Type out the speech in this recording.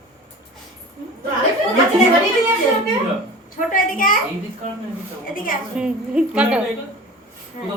ছোট এদিকে আয়। এদিকে আসো। কাটো।